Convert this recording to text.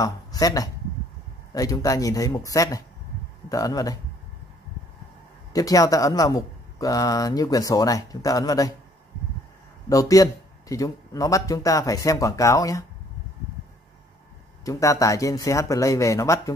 Set này. Đây chúng ta nhìn thấy mục set này, chúng ta ấn vào đây. Tiếp theo ta ấn vào mục như quyển sổ này, chúng ta ấn vào đây. Đầu tiên thì nó bắt chúng ta phải xem quảng cáo nhé. Chúng ta tải trên CH Play về, nó bắt chúng.